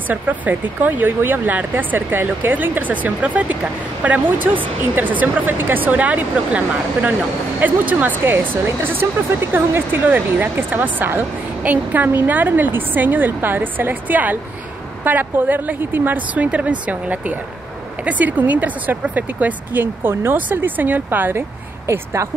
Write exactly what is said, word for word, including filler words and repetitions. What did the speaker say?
Profético y hoy voy a hablarte acerca de lo que es la intercesión profética. Para muchos, intercesión profética es orar y proclamar, pero no, es mucho más que eso. La intercesión profética es un estilo de vida que está basado en caminar en el diseño del Padre Celestial para poder legitimar su intervención en la tierra. Es decir, que un intercesor profético es quien conoce el diseño del Padre, está